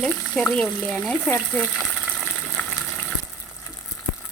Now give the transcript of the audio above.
ചെറിയ ഉള്ളിയാണ് ചേർത്ത്.